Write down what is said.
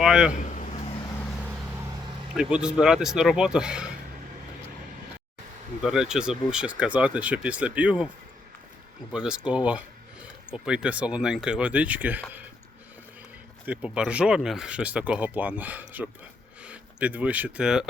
І буду збиратись на роботу. До речі, забув ще сказати, що після бігу обов'язково попийте солоненької водички, типу боржомі, щось такого плану, щоб підвищити.